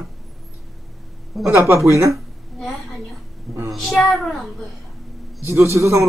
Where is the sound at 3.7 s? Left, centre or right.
Centre.